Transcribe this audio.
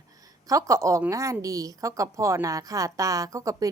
เขาก็ออกงานดี เขาก็พ้อหน้าค่าตา เขาก็เป็น